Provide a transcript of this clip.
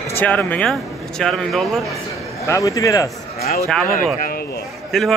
3,5 ming, ha? 3,5 ming dollar. Va o'tib berasiz. Ha, kami bor. Kami bor. Telefon.